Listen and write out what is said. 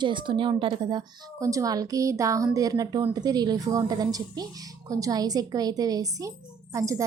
చేస్తూనే ఉంటారు కదా, కొంచెం వాళ్ళకి దాహం తీరినట్టు ఉంటుంది, రిలీఫ్గా ఉంటుందని చెప్పి కొంచెం ఐస్ ఎక్కువ అయితే వేసి పంచదార.